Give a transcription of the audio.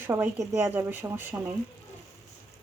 সবাইকে দেয়া যাবে, সমস্যা নেই।